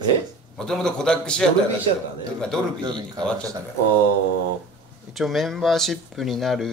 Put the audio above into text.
え？もともとコダックシアターだけど、ドルビーシアターね。今ドルビーに変わっちゃったから。あ。一応メンバーシップになる。